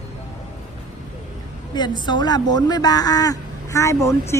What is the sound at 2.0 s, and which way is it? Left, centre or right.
A man's voice, centre.